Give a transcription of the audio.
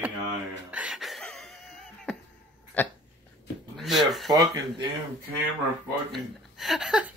I am. That fucking damn camera fucking.